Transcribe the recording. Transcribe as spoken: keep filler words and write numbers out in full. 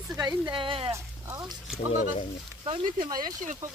수가 있네. 어? 엄마가 발밑에만 열심히 보고.